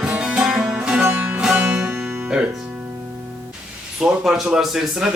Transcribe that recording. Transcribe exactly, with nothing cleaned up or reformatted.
Evet. Zor Parçalar serisine.